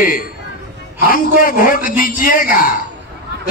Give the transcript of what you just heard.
हमको वोट दीजिएगा।